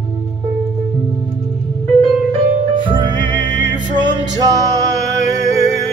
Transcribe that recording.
Free from time.